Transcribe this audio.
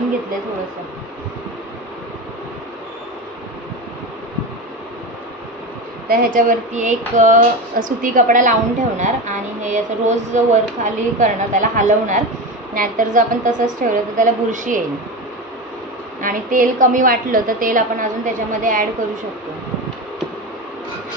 घेतले थोडंसं. तर ह्याच्यावरती एक सुती कपडा लावून ठेवणार आणि हे असं रोज वर खाली करणार, त्याला हलवणार, नाहीतर जर आपण तसंच ठेवलं तर त्याला बुरशी येईल. आणि तेल कमी वाटलं तर तेल आपण अजून त्याच्यामध्ये ॲड करू शकतो.